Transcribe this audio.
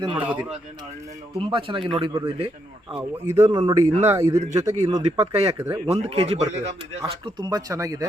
ನೋಡ್ಬೋದು ಇಲ್ಲಿ. ತುಂಬಾ ಚೆನ್ನಾಗಿ ನೋಡಿಬೋದು ಇಲ್ಲಿ. ಇದನ್ನು ನೋಡಿ, ಇನ್ನ ಇದ್ರ ಜೊತೆಗೆ ಇನ್ನೊಂದು 20 ಕಾಯಿ ಹಾಕಿದ್ರೆ 1 ಕೆಜಿ ಬರ್ತದೆ. ಅಷ್ಟು ತುಂಬಾ ಚೆನ್ನಾಗಿದೆ.